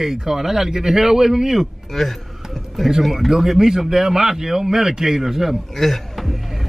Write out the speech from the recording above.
Card. I got to get the hell away from you. Go get me some damn oxygen on Medicaid or something. Yeah.